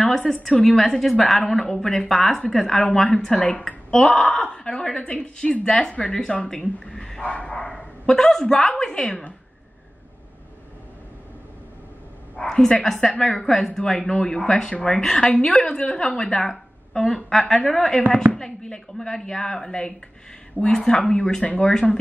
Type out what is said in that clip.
Now it says 2 new messages, but I don't want to open it fast because I don't want him to like, oh, I don't want her to think she's desperate or something. What the hell's wrong with him? He's like, accept my request. Do I know you? Question mark. I knew he was gonna come with that. I don't know if I should like be like, oh my god, yeah, like we used to talk when you were single or something.